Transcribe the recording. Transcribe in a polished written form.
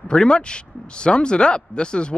Pretty much sums it up. This is